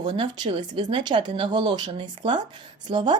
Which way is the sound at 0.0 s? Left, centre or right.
Centre.